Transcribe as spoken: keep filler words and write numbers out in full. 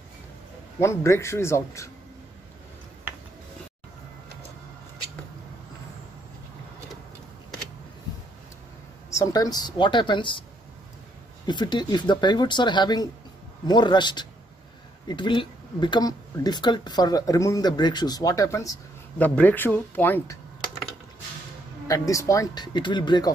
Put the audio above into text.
One brake shoe is out. Sometimes what happens, if it if the pivots are having more rust, it will become difficult for removing the brake shoes. What happens, the brake shoe point, at this point it will break off.